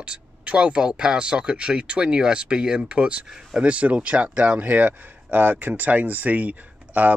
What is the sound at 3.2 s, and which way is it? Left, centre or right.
Speech, centre.